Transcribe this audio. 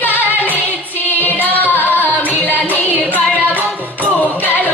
കളിച്ചിടാം. ഇളനീർ പഴവും പൂക്കളും.